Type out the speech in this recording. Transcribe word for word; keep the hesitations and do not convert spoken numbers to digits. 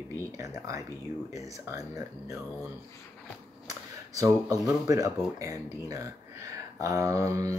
V, and the I B U is unknown. So a little bit about Andina. Um,